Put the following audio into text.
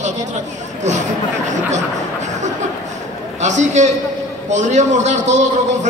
Así que podríamos dar todo otro conferencia.